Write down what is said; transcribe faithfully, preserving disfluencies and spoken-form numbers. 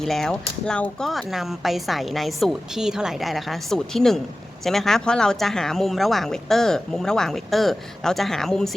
แล้วเราก็นำไปใส่ในสูตรที่เท่าไหร่ได้นะคะ สูตรที่ หนึ่ง ใช่ไหมคะ เพราะเราจะหามุมระหว่างเวกเตอร์ มุมระหว่างเวกเตอร์ เราจะหามุม